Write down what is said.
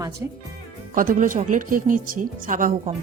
আছে। কতগুলো chocolate cake নিচ্ছি সাবাহু।